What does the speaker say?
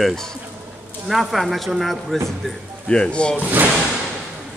N'afọ a, national president world.